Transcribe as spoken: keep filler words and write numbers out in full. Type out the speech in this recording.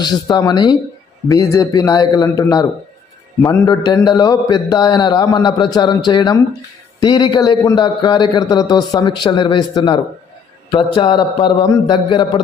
సృష్టిస్తామని BJP నాయకులు అంటున్నారు. మండు టెండలో పెద్దాయన రామన్న ప్రచారం చేయడం తీరిక లేకుండా కార్యకర్తలతో సమీక్షలు నిర్వహిస్తున్నారు. ప్రచార పర్వం దగ్గర పడుతున్న.